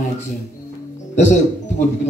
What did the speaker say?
Maji. That's why people begin.